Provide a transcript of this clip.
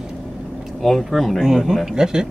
Won't incriminate nothing now. That's it.